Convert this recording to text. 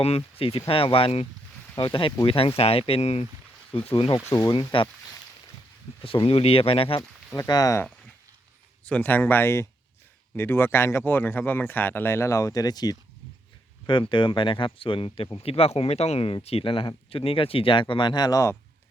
ม 45 วัน เราจะให้ปุ๋ยทางสายเป็น 0060 กับ ผสมยูเรียไปนะครับ แล้วก็ ส่วนทางใบ เดี๋ยวดูอาการข้าวโพดนะครับ ว่ามันขาดอะไรแล้วเราจะได้ฉีด เพิ่มเติมไปนะครับ ส่วนแต่ผมคิดว่าคงไม่ต้องฉีดแล้วนะครับ ชุดนี้ก็ฉีดยาประมาณ 5 รอบ